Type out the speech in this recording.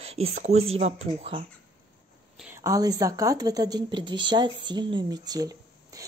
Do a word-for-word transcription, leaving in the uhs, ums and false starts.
из козьего пуха. Алый закат в этот день предвещает сильную метель.